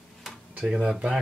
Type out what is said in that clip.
Taking that back.